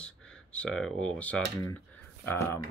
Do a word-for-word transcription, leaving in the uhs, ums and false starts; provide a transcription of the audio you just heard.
So all of a sudden, um,